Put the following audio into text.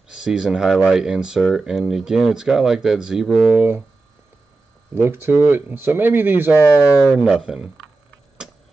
Season highlight insert. And again, it's got like that zebra look to it. So maybe these are nothing.